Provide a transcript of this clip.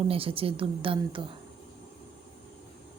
এসেছে, দুর্দান্ত।